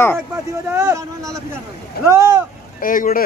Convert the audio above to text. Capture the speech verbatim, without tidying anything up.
एक मिनट।